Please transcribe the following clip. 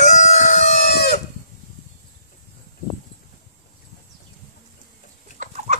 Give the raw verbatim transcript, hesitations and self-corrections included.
(no speech)